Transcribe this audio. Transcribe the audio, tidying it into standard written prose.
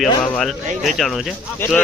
રૂપિયામાં માલ વેચાણો છે. તો.